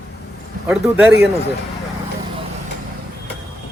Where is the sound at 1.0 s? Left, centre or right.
Right.